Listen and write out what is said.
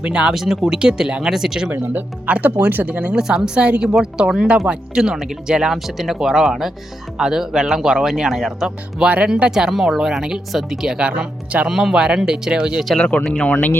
പിന്നെ ആവശ്യത്തിന് കുടിക്കത്തില്ല, അങ്ങനെ സിറ്റുവേഷൻ വരുന്നുണ്ട്. അടുത്ത പോയിന്റ് ശ്രദ്ധിക്കണം, നിങ്ങൾ സംസാരിക്കുമ്പോൾ തൊണ്ട വറ്റുന്നുണ്ടെങ്കിൽ ജലാംശത്തിൻ്റെ കുറവാണ്, അത് വെള്ളം കുറവ് തന്നെയാണ് അതിനർത്ഥം. വരണ്ട ചർമ്മം ഉള്ളവരാണെങ്കിൽ ശ്രദ്ധിക്കുക, കാരണം ചർമ്മം വരണ്ട് ഇച്ചിരി ചിലർക്കുണ്ട് ഇങ്ങനെ ഉണങ്ങി.